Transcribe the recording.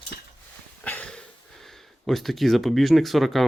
Ось такий запобіжник 40.